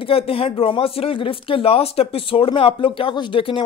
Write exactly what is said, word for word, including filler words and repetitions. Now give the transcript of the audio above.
कहते हैं drama serial गिरफ्त के लास्ट एपिसोड में आप लोग क्या कुछ देखने।